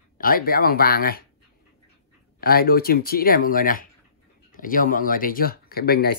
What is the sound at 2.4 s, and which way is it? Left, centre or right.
Speech, left.